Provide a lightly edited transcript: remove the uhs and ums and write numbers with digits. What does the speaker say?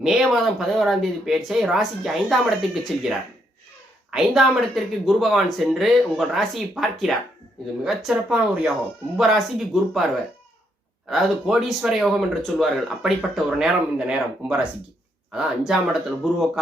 மே மாதம் 11ஆம் தேதி பெயர்ச்சியை ராசிக்கு 5ஆம் இடத்திற்கு செல்கிறார். 5ஆம் இடத்திற்கு குரு பகவான் சென்று உங்கள் ராசியை பார்க்கிறார். இது மிகச்சிறப்பான ஒரு யோகம். கும்பராசிக்கு குரு பார்வை, அதாவது கோடீஸ்வர யோகம் என்று சொல்வார்கள். அப்படிப்பட்ட ஒரு நேரம் இந்த நேரம் கும்பராசிக்கு. அதான் 5ஆம் இடத்துல குரு.